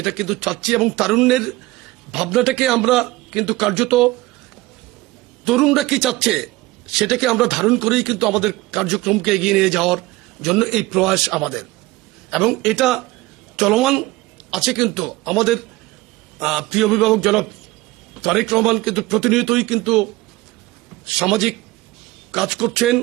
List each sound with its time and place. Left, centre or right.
0.0 s a man's voice: centre
5.5 s a man's voice: centre